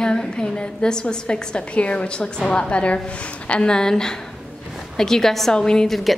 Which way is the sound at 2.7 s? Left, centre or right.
Left.